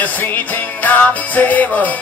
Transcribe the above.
Sitting on the table.